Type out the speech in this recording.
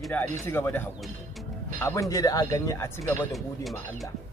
Gida a dai ci gaba da haƙuri. Abin dai da aka gani, a ci gaba da gode ma Allah.